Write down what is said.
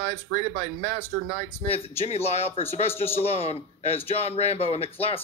Knives created by master knightsmith Jimmy Lyle for Sylvester Stallone as John Rambo in the classic.